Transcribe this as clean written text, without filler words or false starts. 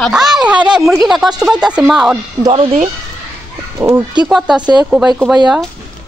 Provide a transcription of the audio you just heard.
আয় হায় রে, মুরগিটা কষ্ট পাইতাছে মা, ওর দরদি ও কি করতাছে কোবাই কোবাইয়া।